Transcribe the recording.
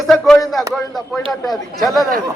గోవిందా గోవిందా పోయినట్టే, అది చెల్లదు అది.